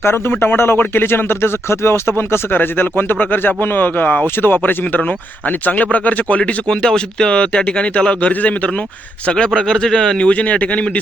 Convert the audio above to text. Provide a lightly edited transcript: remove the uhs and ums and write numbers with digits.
कारण तुम्ही टमाटा लागवड केल्याच्या नंतर त्याचं खत व्यवस्थापन कसं करायचं, त्याला कोणत्या प्रकारचे आपण औषधं वापरायचे मित्रांनो, आणि चांगल्या प्रकारच्या क्वालिटीचे कोणते औषध त्या ठिकाणी त्याला गरजेचं आहे मित्रांनो, सगळ्या प्रकारचे नियोजन या ठिकाणी मी.